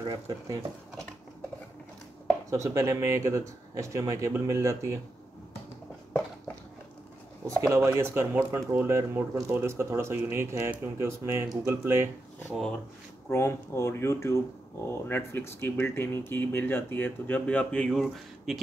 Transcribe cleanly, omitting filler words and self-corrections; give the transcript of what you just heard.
Rap करते हैं। सबसे पहले हमें एक HDMI cable मिल जाती है। उसके अलावा ये इसका रिमोट कंट्रोल है। रिमोट कंट्रोल इसका थोड़ा सा यूनिक है क्योंकि उसमें गूगल प्ले और क्रोम और यूट्यूब और नेटफ्लिक्स की बिल्ट इन की मिल जाती है। तो जब भी आप ये।